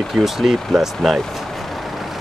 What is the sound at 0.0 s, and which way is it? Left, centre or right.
Speech, centre.